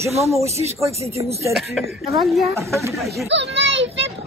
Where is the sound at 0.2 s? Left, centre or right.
Centre.